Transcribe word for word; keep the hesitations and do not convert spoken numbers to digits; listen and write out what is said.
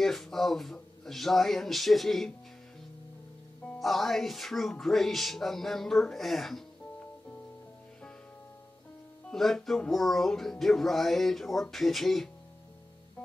If of Zion City I through grace a member am, let the world deride or pity.